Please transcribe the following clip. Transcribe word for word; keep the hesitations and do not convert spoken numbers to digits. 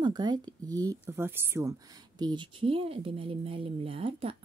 Помогает ей во всем. Deyir ki, deməli müəllimlər də.